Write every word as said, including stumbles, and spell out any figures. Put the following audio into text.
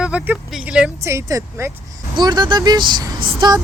Bakıp bilgilerimi teyit etmek. Burada da bir stadyum.